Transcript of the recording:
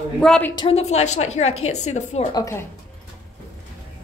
Robbie, turn the flashlight here. I can't see the floor. Okay.